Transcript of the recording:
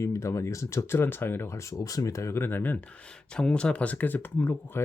입니다만 이것은 적절한 사용이라고 할 수 없습니다. 왜 그러냐면 창공사 바스켓에 품을 놓고 가야.